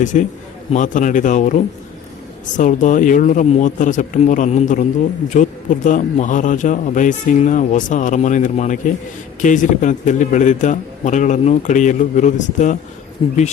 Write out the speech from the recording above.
ಮಾತನಾಡಿದ ಅವರು, 1730ರ ಸೆಪ್ಟೆಂಬರ್ 11ರಂದು ಜೋಧ್ಪುರದ ಮಹಾರಾಜ ಅಭಯ್ ಸಿಂಗ್ನ ಹೊಸ ಅರಮನೆ ನಿರ್ಮಾಣಕ್ಕೆ ಕೇಜ್ರಿ ಪ್ರಾಂತ್ಯದಲ್ಲಿ ಬೆಳೆದಿದ್ದ ಮರಗಳನ್ನು ಕಡಿಯಲು ವಿರೋಧಿಸಿದ.